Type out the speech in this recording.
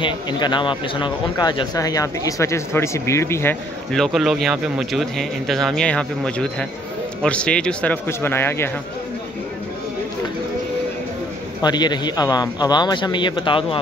हैं, इनका नाम आपने सुना होगा, उनका आज जलसा है यहाँ पे, इस वजह से थोड़ी सी भीड़ भी है। लोकल लोग यहाँ पे मौजूद हैं, इंतज़ामिया यहाँ पे मौजूद है और स्टेज उस तरफ कुछ बनाया गया है। और ये रही अवाम। अवाम, अच्छा मैं ये बता दूँ।